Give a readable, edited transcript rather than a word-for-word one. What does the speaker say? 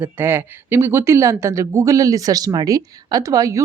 ನಿಮಗೆ ಗೊತ್ತಿಲ್ಲ ಅಂತಂದರೆ ಗೂಗಲಲ್ಲಿ ಸರ್ಚ್ ಮಾಡಿ ಅಥವಾ.